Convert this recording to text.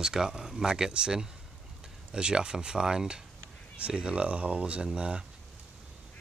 It's got maggots in, as you often find. See the little holes in there.